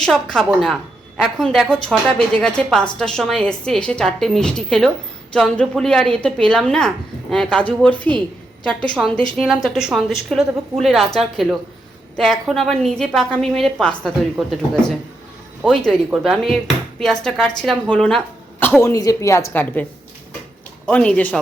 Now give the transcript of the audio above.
সব খাবো না। এখন দেখো 6টা বেজে গেছে, 5টার সময় এসছে, এসে 4টে মিষ্টি খেলো। চন্দ্রপুলি আর এ তো পেলাম না, কাজু বরফি, 4টে সন্দেশ নিলাম, 4টে সন্দেশ খেলো, তারপর কুলের আচার খেলো। তো এখন আবার নিজে পাকামি মেরে পাস্তা তৈরি করতে ঢুকেছে, ওই তৈরি করবে। আমি পেঁয়াজটা কাটছিলাম, হলো না, ও নিজে পেঁয়াজ কাটবে, ও নিজে সব।